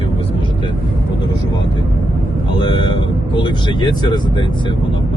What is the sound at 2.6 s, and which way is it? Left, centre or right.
Vehicle, centre.